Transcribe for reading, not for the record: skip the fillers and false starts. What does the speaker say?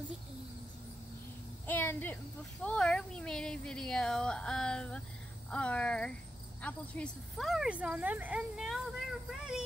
And before we made a video of our apple trees with flowers on them, and now they're ready.